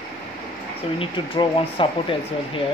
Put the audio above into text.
So we need to draw one support as well here.